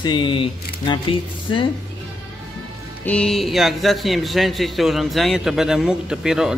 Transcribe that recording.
Na pizzy. I jak zacznie brzęczeć to urządzenie, to będę mógł dopiero